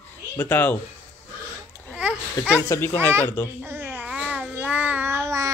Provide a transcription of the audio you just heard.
बताओ। तो चल सभी को हाय कर दो।